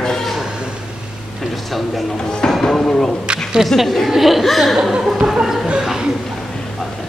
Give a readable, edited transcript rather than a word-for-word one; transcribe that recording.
Can just tell them go normal rope.